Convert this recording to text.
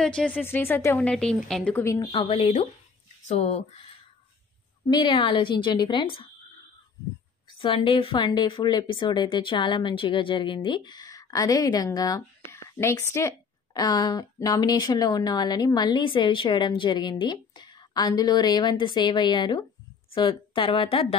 వచ్చేసి శ్రీ సత్య ఉన్న టీం ఎందుకు విన్ అవ్వలేదు? సో మీరే ఆలోచించండి friends. Sunday funday full episode అయితే చాలా మంచిగా జరిగింది. అదేవిధంగా నెక్స్ట్ నామినేషన్లో ఉన్న వాళ్ళని మళ్ళీ సేవ్ చేయడం జరిగింది. అందులో రేవంత్ సేవ్ అయ్యారు. సో తర్వాత.